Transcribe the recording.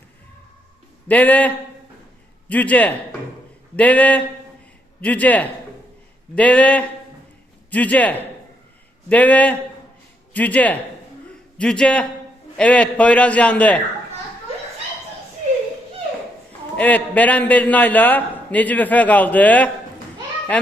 Deve, cüce, deve, cüce, deve, cüce, deve, cüce, cüce. Evet, Poyraz yandı. Evet, Beren Berinay'la Necip Efe kaldı.